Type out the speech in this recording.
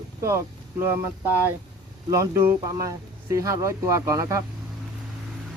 ก็กลัวมันตาย ลองดูประมาณ400-500 ตัวก่อนนะครับ